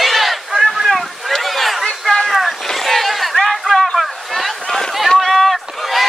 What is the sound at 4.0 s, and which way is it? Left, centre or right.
Boat, centre.